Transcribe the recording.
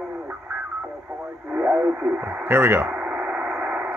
Here we go.